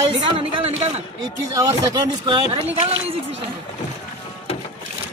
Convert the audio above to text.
निकालना निकालना निकालना। It is our second squad. अरे निकालना म्यूजिक सिस्टम।